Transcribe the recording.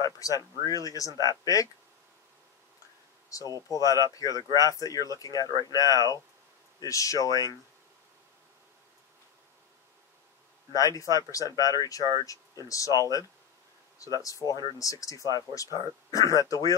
Really isn't that big. So we'll pull that up here. The graph that you're looking at right now is showing 95% battery charge in solid. So that's 465 horsepower at the wheel.